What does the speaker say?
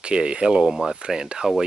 Okay, hello my friend, how are